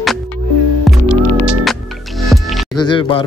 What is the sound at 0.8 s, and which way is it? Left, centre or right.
Music, centre.